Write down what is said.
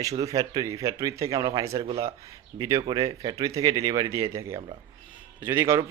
শুধু ফ্যাক্টরি থেকে আমরা ফার্নিচারগুলো ভিডিও করে ফ্যাক্টরি থেকে ডেলিভারি দিয়ে থাকি আমরা। যদি কারো।